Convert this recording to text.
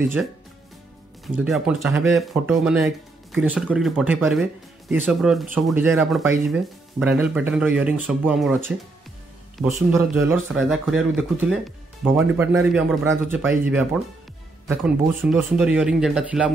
ଦେଇଛେ। ଯଦି ଆପଣ ଚାହିଁବେ, ଫଟୋ ମାନେ ସ୍କ୍ରିନସଟ୍ କରିକି ପଠାଇ ପାରିବେ। ଏସବୁର ସବୁ ଡିଜାଇନ୍ ଆପଣ ପାଇଯିବେ। ବ୍ରାଇଡାଲ ପ୍ୟାଟର୍ନର ଇୟରିଂ ସବୁ ଆମର ଅଛି। ବସୁନ୍ଧରା ଜୁଏଲର୍ସ ରାଜା ଖରିଆରୁ ଦେଖୁଥିଲେ, ଭବାନୀପାଟଣାରେ ବି ଆମର ବ୍ରାଞ୍ଚ ଅଛି, ପାଇଯିବେ ଆପଣ। ଦେଖୁନ୍, ବହୁତ ସୁନ୍ଦର ସୁନ୍ଦର ଇୟରିଂ ଯେନ୍ଟା ଥିଲା।